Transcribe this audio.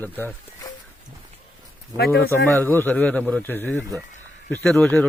394 survey number వచ్చేసి విస్తీర్ణం వచ్చి.